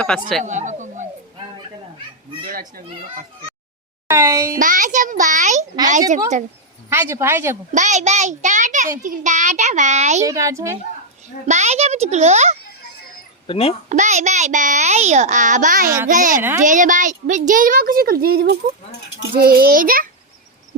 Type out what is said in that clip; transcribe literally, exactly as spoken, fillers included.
First. Bye చెప్పు, bye bye చెప్తాడు. Hi చెప్పు, హాయ్ చెప్పు. Bye bye, Tata Tata, bye bye చెప్పు చిక్కులు. Bye bye bye. ఆ బాయ్. జేజ బాయ్, జేజ మొక్కు చిక్కులు, జేజ మొక్కు, జేజ.